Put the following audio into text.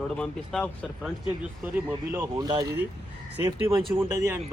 Road పంపిస్తా. ఒకసారి front check చూసుకొని. మొబిలియో హోండా ఇది సేఫ్టీ మంచిగా ఉంటుంది అండ్.